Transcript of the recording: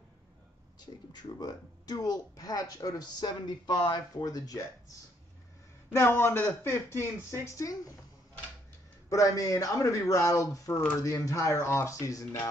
Jacob Trouba, dual patch out of 75 for the Jets. Now on to the 15-16. But I mean, I'm going to be rattled for the entire offseason now.